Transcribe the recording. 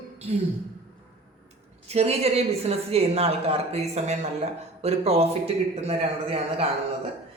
ചെറിയ ചെറിയ ബിസിനസ് ചെയ്യുന്ന ആൾക്കാർക്ക് ഈ സമയം നല്ല ഒരു പ്രോഫിറ്റ് കിട്ടുന്ന ഒരു എനർജിയാണ് കാണുന്നത്.